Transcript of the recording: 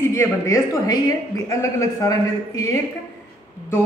भी है, रेस तो है ही है भी अलग अलग सारा 1 2।